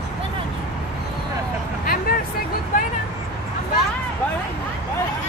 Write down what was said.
Amber, say goodbye na. Bye. Bye.